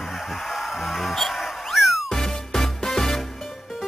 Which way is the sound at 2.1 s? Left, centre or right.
Centre.